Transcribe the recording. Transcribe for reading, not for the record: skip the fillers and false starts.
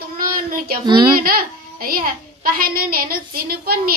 Tus no nws cov phooj ywg na, pab hais nws niam nws txiv nws poj niam.